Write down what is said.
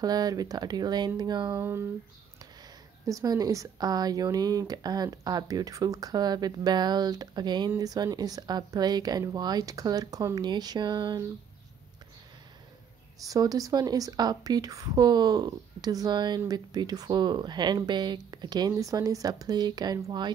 Color with a length gown. This one is a unique and a beautiful color with belt. Again, this one is a black and white color combination. So this one is a beautiful design with beautiful handbag. Again, this one is a black and white.